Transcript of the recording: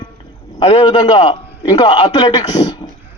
అదేవిధంగా ఇంకా అథ్లెటిక్స్.